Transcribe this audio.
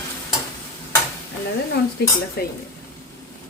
அல்லது நான்ஸ்டிக்கில் செய்யுங்க.